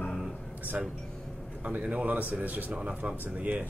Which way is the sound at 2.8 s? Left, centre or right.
Right.